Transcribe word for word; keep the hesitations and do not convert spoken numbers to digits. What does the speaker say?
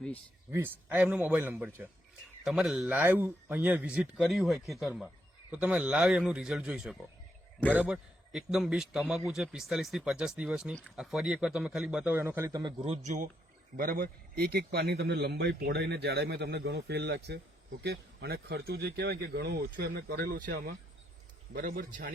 વીસ. વીસ. આ એમનો મોબાઈલ નંબર છે. તમારે લાઈવ અહીંયા વિઝિટ કરવી હોય ખેતરમાં તો તમે લાઈવ એમનું રિઝલ્ટ જોઈ શકો, બરાબર? એકદમ બેસ્ટ તમાકુ છે, પિસ્તાલીસથી પચાસ દિવસની. આ ફરી એકવાર તમે ખાલી બતાવો, એનો ખાલી તમે ગ્રોથ જુઓ, બરાબર? એક એક પાનની તમને લંબાઈ, પહોળાઈ ને જાડાઈમાં તમને ઘણો ફેર લાગશે, ઓકે? અને ખર્ચો જે કહેવાય કે ઘણો ઓછો એમને કરેલો છે આમાં, બરાબર? છાણી.